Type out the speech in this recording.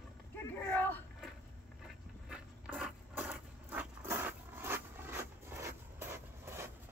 Good girl.